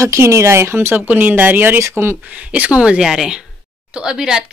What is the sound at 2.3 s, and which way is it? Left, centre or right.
A woman's voice, right.